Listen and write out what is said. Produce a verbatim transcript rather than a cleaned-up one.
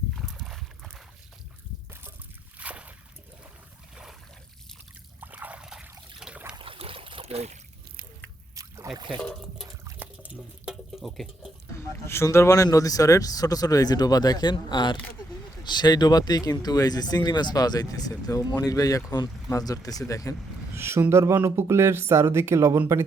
এক ওকে। সুন্দরবনের নদী চরের ছোট ছোট এই যে ডোবা দেখেন, আর সেই ডোবাতেই কিন্তু এই যে চিংড়ি মাছ পাওয়া যাইতেছে। তো মনির ভাই এখন মাছ ধরতেছে দেখেন। সুন্দরবন উপকূলের চারদিকে লবণ পানি।